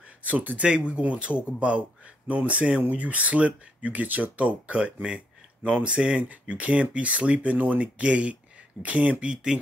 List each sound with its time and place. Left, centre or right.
0.2 s speech: right
0.7 s speech: right
9.3 s speech: centre